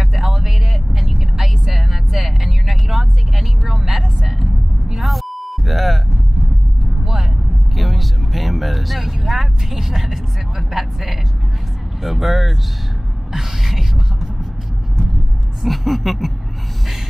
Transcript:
Have to elevate it, and you can ice it, and that's it. And you don't have to take any real medicine. You know how that? What? Give me some pain medicine. No, you have pain medicine, but that's it. The birds. Okay, well.